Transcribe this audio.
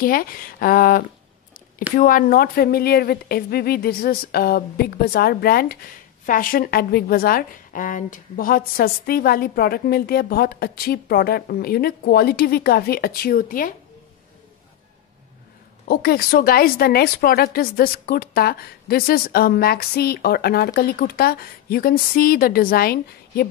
है। If you are not familiar with FBB, this is Big Bazaar brand, fashion at Big Bazaar, and बहुत सस्ती वाली product मिलती है, बहुत अच्छी product, quality भी काफ़ी अच्छी होती है। Okay, so guys, the next product is this kurta. This is a maxi or anarkali kurta. You can see the design. ये